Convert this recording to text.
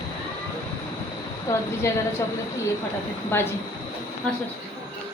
তো অদ্রিজা গেল চকলেট ইয়ে ফাটাতে, বাজি। আসো।